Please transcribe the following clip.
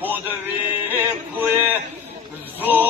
Podvikuje.